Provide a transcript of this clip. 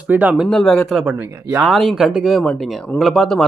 ஸ்பீடாக மின்னல் வேகத்தில் பண்ணுவீங்க. யாரையும் கண்டுக்கவே மாட்டீங்க. உங்களை பார்த்து.